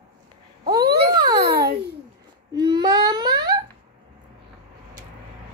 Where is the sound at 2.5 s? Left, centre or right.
Centre.